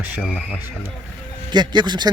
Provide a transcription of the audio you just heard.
Maşallah maşallah. Gel gel kuzum sen.